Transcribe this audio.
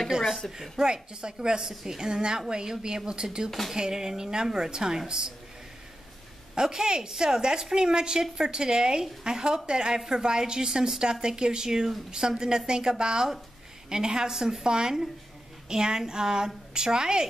Like a recipe. Right, just like a recipe. And then that way you'll be able to duplicate it any number of times. Okay, so that's pretty much it for today. I hope that I've provided you some stuff that gives you something to think about and have some fun. And try it.